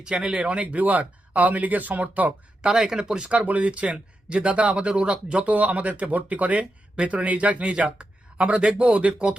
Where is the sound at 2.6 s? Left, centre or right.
Right.